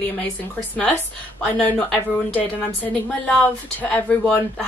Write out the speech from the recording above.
Amazing Christmas, but I know not everyone did, and I'm sending my love to everyone that